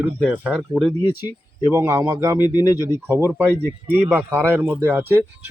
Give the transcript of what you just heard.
বিরুদ্ধে এফআইআর করে দিয়েছি এবং আগামী দিনে যদি খবর পাই যে কে বা কারা এর মধ্যে আছে।